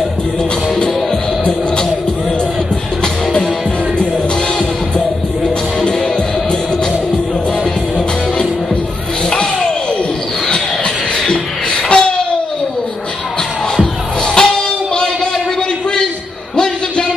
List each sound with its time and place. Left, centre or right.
11.2 s beatboxing: left
13.7 s music: left
16.5 s a sound: left